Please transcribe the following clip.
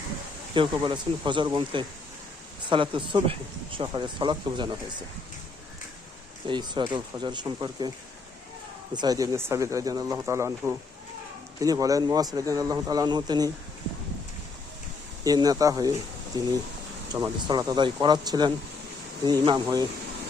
কেউ কেউ বলেছেন ফজর বলতে সালাতুস সুবহ, সকালে সালাতকে বোঝানো হয়েছে। এই সলাতুল ফজর সম্পর্কে যায়েদ ইবনে সাবিত রাদিয়াল্লাহু তাআলা আনহু তিনি বলেন, মুআজ রাদিয়াল্লাহু তাআলা আনহু তিনি এর নেতা হয়ে তিনি জামাতে সালাত আদায় করাচ্ছিলেন, তিনি ইমাম হয়ে।